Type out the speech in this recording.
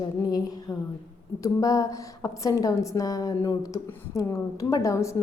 Journey ತುಂಬ ups and ಡೌನ್ಸ್ನ ನೋಡ್ತು, ತುಂಬ downs.